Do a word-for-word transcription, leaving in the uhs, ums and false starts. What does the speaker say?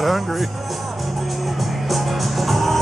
Hungry.